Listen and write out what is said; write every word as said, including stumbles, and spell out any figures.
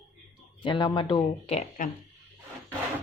เดี๋ยวเรามาดูแกะกัน